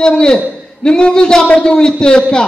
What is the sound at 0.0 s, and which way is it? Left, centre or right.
A man's voice, centre.